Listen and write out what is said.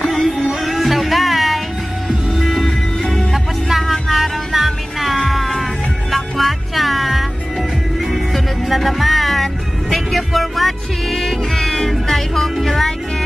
So guys, tapos na ang araw namin na lakwatsa. Sunod na naman. Thank you for watching and I hope you like it.